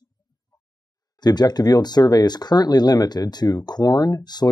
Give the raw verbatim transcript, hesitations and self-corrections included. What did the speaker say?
The Objective Yield Survey is currently limited to corn, soybeans,